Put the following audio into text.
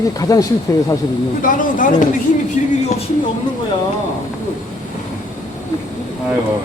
이게 가장 싫대요, 사실은요. 나는 근데 힘이 비리비리 힘이 없는 거야. 아이고.